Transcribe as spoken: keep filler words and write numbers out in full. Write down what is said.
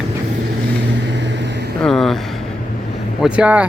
Е, Оця.